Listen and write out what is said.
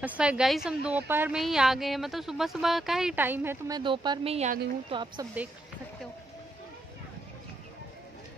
Guys हम दोपहर में ही आ गए हैं, मतलब सुबह सुबह का ही टाइम है, तो मैं दोपहर में ही आ गई हूँ, तो आप सब देख सकते हो।